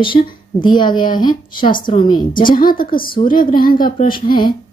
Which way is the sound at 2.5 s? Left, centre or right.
Left.